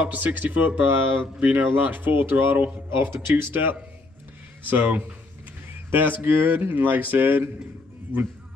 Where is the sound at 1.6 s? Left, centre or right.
Right.